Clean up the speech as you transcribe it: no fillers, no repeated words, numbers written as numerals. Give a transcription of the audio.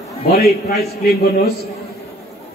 भरे prize claim गर्नुहोस्।